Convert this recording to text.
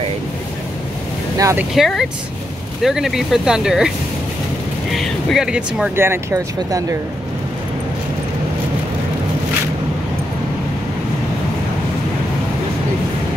Now the carrots, they're going to be for Thunder. We got to get some organic carrots for Thunder.